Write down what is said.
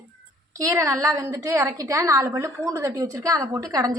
கீரை நல்லா வெந்துட்டு இறக்கிட்டேன். 4 பல்லு பூண்டு தட்டி வச்சுருக்கேன், அதை போட்டு கடைஞ்சி.